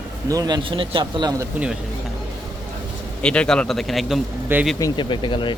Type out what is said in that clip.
নূর ম্যানশনের চারতলা আমাদের পূর্ণিমা শাড়ি। হ্যাঁ, এটার কালারটা দেখেন, একদম বেবি পিঙ্ক টাইপের একটা কালার।